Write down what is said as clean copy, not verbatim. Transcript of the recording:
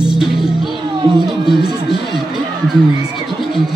All the boys is bad. Girls.